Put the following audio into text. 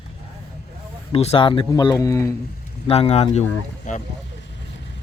ดูซานเนี่ยเพิ่งมาลง หน้างานอยู่ ครับ